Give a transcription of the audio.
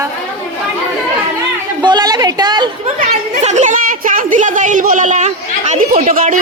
बोलायला भेटल सगळ्याला, चान्स दिला जाईल बोलायला. आधी फोटो काढू.